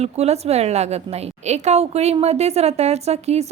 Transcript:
बिलकुलच वेळ लागत नाही. एका उकळीमध्येच रताळ्याचा किस.